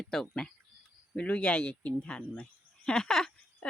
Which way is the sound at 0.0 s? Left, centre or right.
Centre.